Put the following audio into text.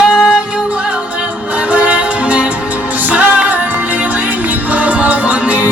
Воювали леви, не жаліли нікого вони.